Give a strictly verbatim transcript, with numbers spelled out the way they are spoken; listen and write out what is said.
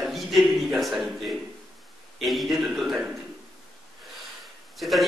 L'idée d'universalité et l'idée de totalité. C'est-à-dire